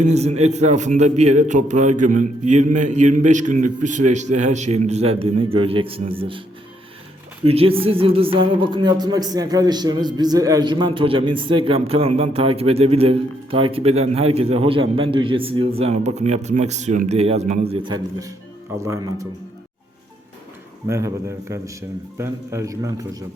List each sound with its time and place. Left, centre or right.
0.0 s speech: right
7.4 s speech: right
20.8 s speech: centre